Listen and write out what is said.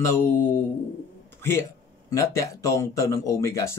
នៅភាគណាតាក់ទងទៅនឹង Omega.